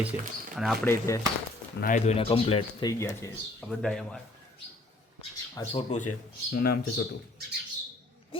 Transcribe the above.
છે અને આપણે તે નાહી ધોઈને કમ્પ્લીટ થઈ ગયા છે. આ બધા અમારા. આ છોટું છે. શું નામ છે છોટું?